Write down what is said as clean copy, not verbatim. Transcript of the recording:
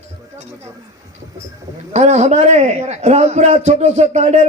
अन हमारे रामपुरा छोटो सो तांडेर।